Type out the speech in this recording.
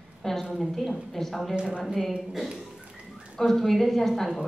Però això és mentira. Les aules construïdes ja estan.